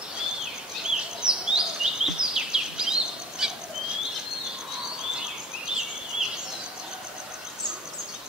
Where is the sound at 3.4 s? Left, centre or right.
Centre.